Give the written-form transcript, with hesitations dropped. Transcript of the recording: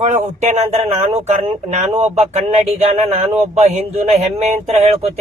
ಒಳಗ್ ಹುಟ್ಟೇನಂದ್ರ ನಾನು ಒಬ್ಬ ಕನ್ನಡಿಗನ, ನಾನು ಒಬ್ಬ ಹಿಂದೂನ ಹೆಮ್ಮೆ ಅಂತ ಹೇಳ್ಕೊತೇನೆ.